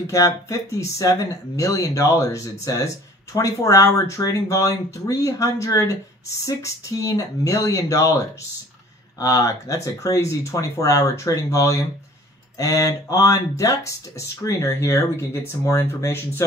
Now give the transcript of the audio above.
Cap $57 million, it says. 24-hour trading volume, $316 million. That's a crazy 24-hour trading volume. And on DexScreener here, we can get some more information. So